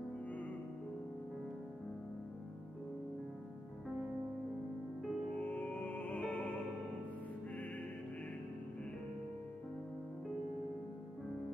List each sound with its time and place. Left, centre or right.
5.4 s music: left